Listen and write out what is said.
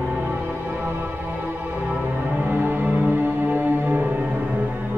(no speech)